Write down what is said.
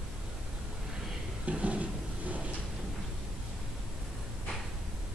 (no speech)